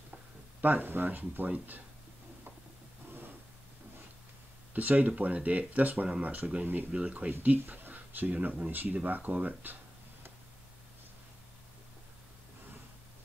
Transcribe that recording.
Back to vanishing point. Decide upon a depth. This one I'm actually going to make really quite deep, so you're not going to see the back of it.